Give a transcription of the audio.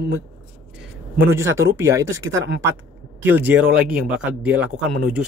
Menuju 1 rupiah itu sekitar 4 kill zero lagi yang bakal dia lakukan menuju.